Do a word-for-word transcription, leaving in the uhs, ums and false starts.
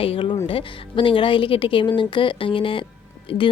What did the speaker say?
തൈകളുണ്ട്. അപ്പോൾ നിങ്ങളുടെ കയ്യിൽ കിട്ടിക്കഴിയുമ്പോൾ നിങ്ങൾക്ക് ഇങ്ങനെ ഇത്.